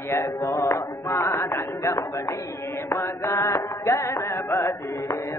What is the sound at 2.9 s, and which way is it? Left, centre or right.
Music, left.